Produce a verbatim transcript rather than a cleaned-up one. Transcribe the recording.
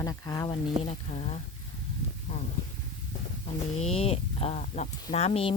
นะคะวันนี้นะคะ ค่ะ วันนี้เอ่อน้ำมี